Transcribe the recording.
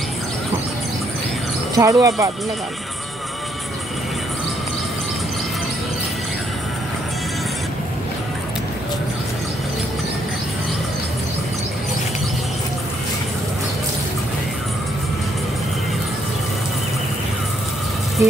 झाड़ू आप बाद में लगा लो।